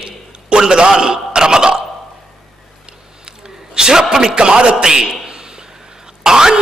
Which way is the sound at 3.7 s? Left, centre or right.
Right.